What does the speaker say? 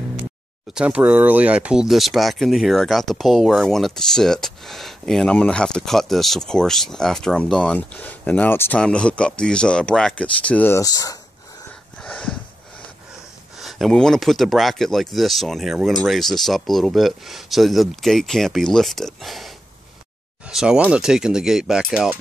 So temporarily, I pulled this back into here. I got the pole where I want it to sit, and I'm going to have to cut this, of course, after I'm done. And now it's time to hook up these brackets to this. And we want to put the bracket like this on here. We're going to raise this up a little bit so the gate can't be lifted. So I wound up taking the gate back out.